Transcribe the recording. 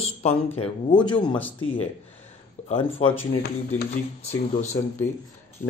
स्पंक है, वो जो मस्ती है, अनफॉर्चुनेटली दिलजीत सिंह दोसांझ पे।